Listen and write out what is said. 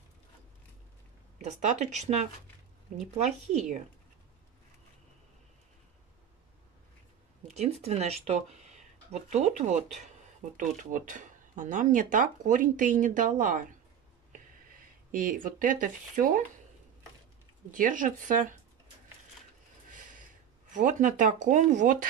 Достаточно неплохие. Единственное, что вот тут вот она мне так корень-то и не дала. И вот это все держится вот на таком вот.